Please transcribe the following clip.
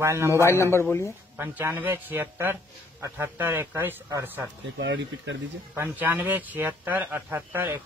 Mobile number बोलिए। 9576782168। एक बार repeat कर दीजिए। 957678।